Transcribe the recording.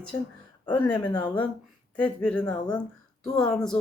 İçin önlemini alın, tedbirini alın, duanızı.